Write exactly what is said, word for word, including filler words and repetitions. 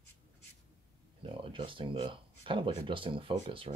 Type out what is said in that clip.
You know, adjusting the, kind of like adjusting the focus, right?